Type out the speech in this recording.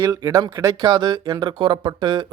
இடம் கிடைக்காது என்று கூறப்பட்டு.